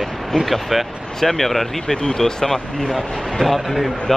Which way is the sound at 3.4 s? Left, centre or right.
Centre.